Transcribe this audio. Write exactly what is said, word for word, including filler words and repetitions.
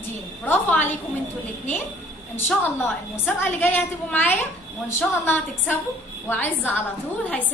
برافو عليكم انتوا الاثنين. ان شاء الله المسابقة اللي جاية هتبقوا معايا، وان شاء الله هتكسبوا، وعز على طول. هيسيب.